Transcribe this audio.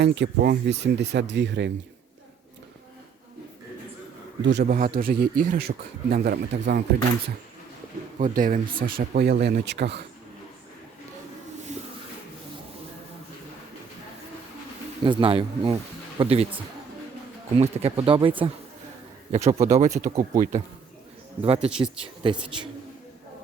По 82 гривні. Дуже багато вже є іграшок. Йдемо зараз, ми так з вами пройдемося. Подивимося ще по ялиночках. Не знаю, ну подивіться. Комусь таке подобається? Якщо подобається, то купуйте. 26 тисяч.